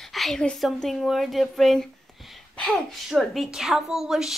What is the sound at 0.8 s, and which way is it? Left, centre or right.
Speech, centre.